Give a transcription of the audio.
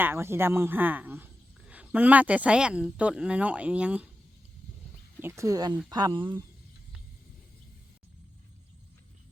ากว่าสีดำห่างๆ มันมาแต่ไซอันต้นน้อยๆ ยัง นี่คืออันพำ